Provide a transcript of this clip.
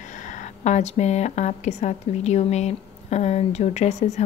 आज मैं आपके साथ वीडियो में जो ड्रेसेस।